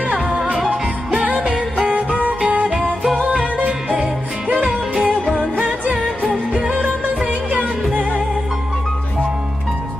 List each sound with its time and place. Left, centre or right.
1.1 s music: right
2.8 s music: centre
6.7 s music: right